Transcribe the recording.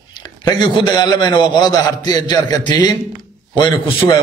Raggii ku dagaalamayna waa qolada Harti ee jaarka tihiin, wayna ku sugayaan.